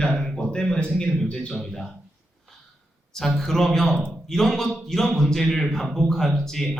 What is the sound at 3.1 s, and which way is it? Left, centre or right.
A man's voice, centre.